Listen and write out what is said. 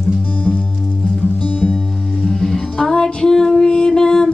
I can't remember.